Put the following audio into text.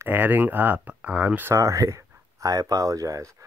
Adding up. I'm sorry. I apologize.